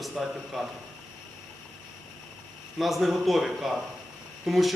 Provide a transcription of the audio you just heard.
Достатньо кадрів. У нас не готові кадри. Тому що